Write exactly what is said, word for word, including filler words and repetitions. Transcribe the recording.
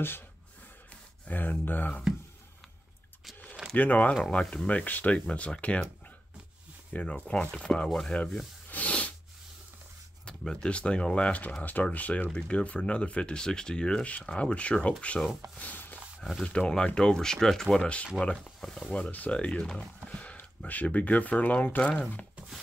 And, um, you know, I don't like to make statements I can't, you know, quantify, what have you. But this thing will last. I started to say it'll be good for another fifty, sixty years. I would sure hope so. I just don't like to overstretch what I, what I, what I, what I say, you know. But she'll be good for a long time.